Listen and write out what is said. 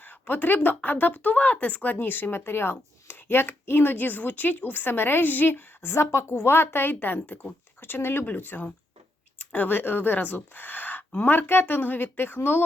Потрібно адаптувати складніший матеріал, як іноді звучить у всемережжі, запакувати айдентику. Хоча не люблю цього виразу. Маркетингові технології.